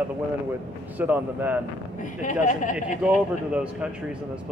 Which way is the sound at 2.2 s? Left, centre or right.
Left.